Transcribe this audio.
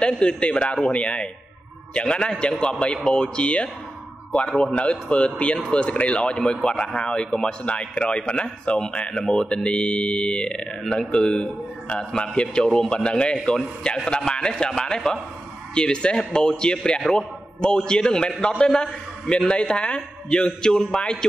គឺទេវតារស់នេះឯង ចឹងណា។ អញ្ចឹងគាត់បីបូជាគាត់រស់នៅ ធ្វើទាន ធ្វើសេចក្តីល្អជាមួយគាត់ទៅហើយ កុំឲ្យស្ដាយក្រោយប៉ុណ្ណា។ សូមអនុមោទនានឹងគឺអាត្មាភាពចូលរួមប៉ុណ្្នឹងឯង។ កូនចៅស្ដាប់បានទេ? ស្ដាប់បានទេបង? ជាពិសេសបូជាព្រះរស់ បូជានឹងមិនមែនដុតទេណា មានន័យថាយើងជូនបាយ។